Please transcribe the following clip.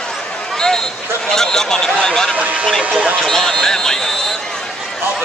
Tripped up on the play by number 24, Jawan Manley.